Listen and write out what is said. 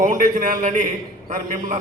Foundation వేయాలని sir మిమ్మల్ని.